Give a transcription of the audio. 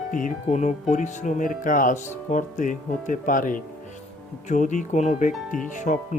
ব্যক্তির কোনো পরিশ্রমের কাজ করতে হতে পারে। যদি কোনো ব্যক্তি স্বপ্নে।